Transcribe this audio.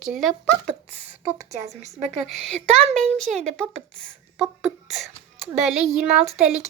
Şekilde Puppet. Puppet yazmış. Bakın tam benim şeyde Puppet. Puppet. Böyle 26 TL.